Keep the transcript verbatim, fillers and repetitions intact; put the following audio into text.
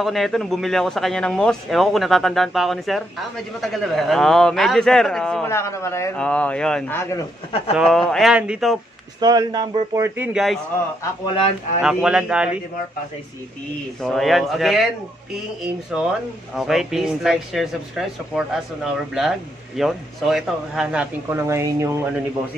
Ako na ito nung bumili ako sa kanya ng moss. Ewan ko kung natatandaan pa ako ni sir. Ah, medyo matagal na ba yan? Oo, medyo, ah, sir. Nagsimula ka na pala yun. Oo, yun. Ah, ganun. So, ayan, dito, stall number fourteen, guys. Oo, Aqualand Ali, Aqualand Ali. Cartimar, Pasay City. So, So, ayan, sir. Again, Ping Imson. so, Okay, Ping Imson. please Like, share, subscribe, support us on our vlog. Yon. So, ito, hanapin ko na ngayon yung ano ni Bossing.